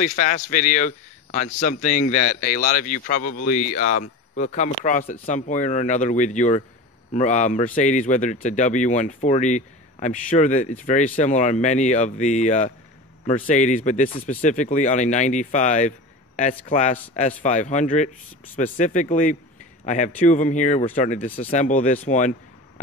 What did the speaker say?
Fast video on something that a lot of you probably will come across at some point or another with your Mercedes, whether it's a W140. I'm sure that it's very similar on many of the Mercedes, but this is specifically on a 95 S-Class S500 specifically. I have two of them here. We're starting to disassemble this one.